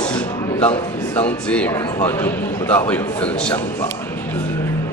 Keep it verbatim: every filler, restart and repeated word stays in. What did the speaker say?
是当当职业演员的话，就不大会有这个想法，就是。